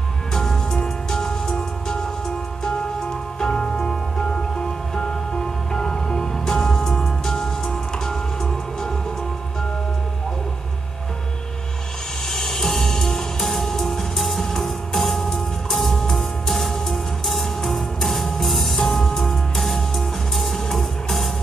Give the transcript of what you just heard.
(no speech)